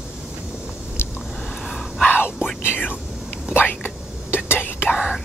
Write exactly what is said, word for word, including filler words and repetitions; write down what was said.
How would you like to take on?